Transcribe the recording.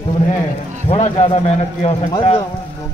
तो उन्हें थोड़ा ज्यादा मेहनत की आवश्यकता।